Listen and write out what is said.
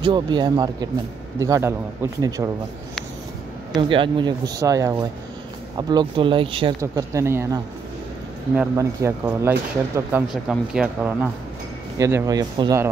जो भी है मार्केट में दिखा डालूंगा, कुछ नहीं छोड़ूंगा, क्योंकि आज मुझे गुस्सा आया हुआ है। आप लोग तो लाइक शेयर तो करते नहीं है ना, मेहरबानी किया करो, लाइक शेयर तो कम से कम किया करो ना। ये देखो ये खुजार।